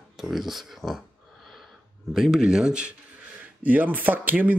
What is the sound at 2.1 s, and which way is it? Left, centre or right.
Speech, centre.